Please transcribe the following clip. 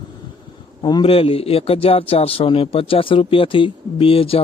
અમરેલી 1450 રૂપિયાથી 2000.